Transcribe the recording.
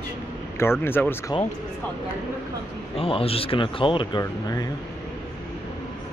Garden, is that what it's called? It's called Garden of Contemplation. Oh, I was just gonna call it a garden. There you go.